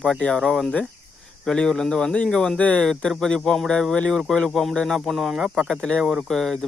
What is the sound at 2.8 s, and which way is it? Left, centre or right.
Speech, centre.